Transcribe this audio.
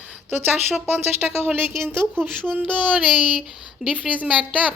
তো 450 টাকা হলেই কিন্তু খুব সুন্দর এই ডিপ ফ্রিজ ম্যাটটা।